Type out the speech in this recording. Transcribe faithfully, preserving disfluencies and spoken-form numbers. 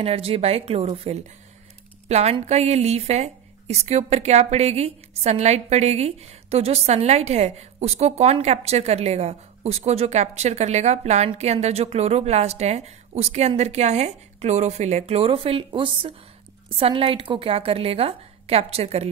Energy by chlorophyll. Plant का ये leaf है, इसके ऊपर क्या पड़ेगी? सनलाइट पड़ेगी। तो जो सनलाइट है उसको कौन कैप्चर कर लेगा? उसको जो कैप्चर कर लेगा प्लांट के अंदर जो क्लोरोप्लास्ट है उसके अंदर क्या है? क्लोरोफिल है। क्लोरोफिल उस सनलाइट को क्या कर लेगा? कैप्चर कर लेगा।